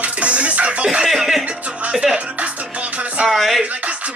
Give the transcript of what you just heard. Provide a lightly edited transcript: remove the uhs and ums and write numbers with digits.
Alright.